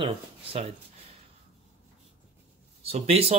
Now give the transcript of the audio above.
Other side. So base